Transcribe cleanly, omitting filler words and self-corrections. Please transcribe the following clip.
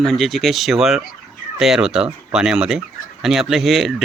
म्हणजे जे काही शेवाळ तयार होतं पाण्यामध्ये आणि आपलं हे.